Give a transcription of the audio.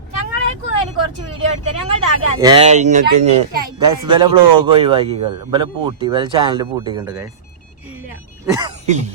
ഞങ്ങളേക്കും അതിന് കുറച്ച് വീഡിയോ എടുത്ത ഞങ്ങളുടെ ആകെ ഇങ്ങക്ക് ഗൈസ്, ഇവലെ ബ്ലോഗ് ഒഴിവാക്കികൾ, ഇവലെ പൂട്ടി, ഇവലെ ചാനൽ പൂട്ടിക്കുണ്ട് ഗൈസ്. ഇല്ല.